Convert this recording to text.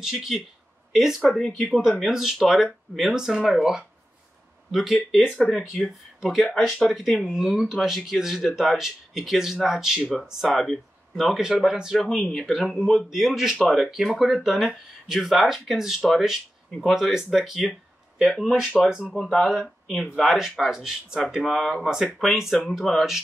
Que esse quadrinho aqui conta menos história, menos sendo maior, do que esse quadrinho aqui, porque a história aqui tem muito mais riqueza de detalhes, riqueza de narrativa, sabe? Não que a história do Batman seja ruim, é apenas um modelo de história. Aqui é uma coletânea de várias pequenas histórias, enquanto esse daqui é uma história sendo contada em várias páginas, sabe? Tem uma sequência muito maior de